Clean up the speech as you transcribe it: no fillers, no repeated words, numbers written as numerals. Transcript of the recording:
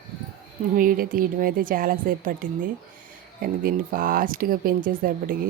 Video తీయడం అయితే చాలాసేపు పట్టింది, కానీ దీన్ని ఫాస్ట్గా పెంచేసేపటికి.